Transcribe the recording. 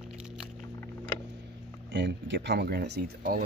And you get pomegranate seeds all